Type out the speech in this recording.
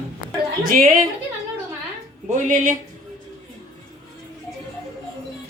G. ಬೋ ಇಲ್ಲಿ ಇಲ್ಲಿ.